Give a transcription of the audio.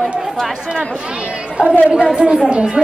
Flashing on Okay, we got 10 seconds.